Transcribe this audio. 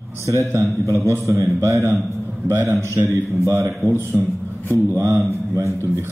Sretan i blagosloven Bajram, Bajram Šerif Mubarek Olsun, kullu am wa entum bi.